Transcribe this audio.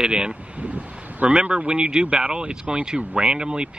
It in. Remember, when you do battle, it's going to randomly